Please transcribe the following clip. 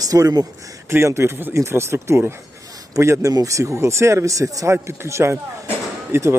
Створюємо клієнту інфраструктуру. Поєднуємо всі Google сервіси, сайт підключаємо і т.п.